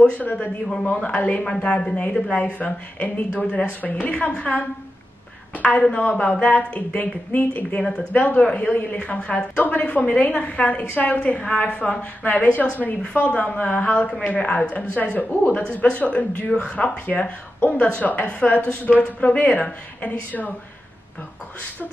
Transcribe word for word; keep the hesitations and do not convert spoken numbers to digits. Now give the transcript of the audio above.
Voorstellen dat die hormonen alleen maar daar beneden blijven en niet door de rest van je lichaam gaan. I don't know about that. Ik denk het niet. Ik denk dat het wel door heel je lichaam gaat. Toch ben ik voor Mirena gegaan. Ik zei ook tegen haar van, nou ja, weet je, als het me niet bevalt, dan uh, haal ik hem er weer uit. En toen zei ze, oeh, dat is best wel een duur grapje om dat zo even tussendoor te proberen. En ik zo, wat kost dat?